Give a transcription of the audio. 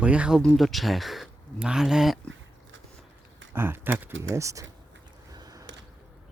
Pojechałbym do Czech, no ale... A, tak tu jest.